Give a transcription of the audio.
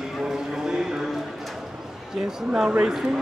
James is now racing.